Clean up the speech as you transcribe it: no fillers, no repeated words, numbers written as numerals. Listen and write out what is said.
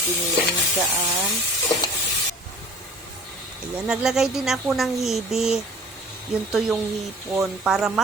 Giniling dyan. Ayan, naglagay din ako ng hibi, yung tuyong hipon, para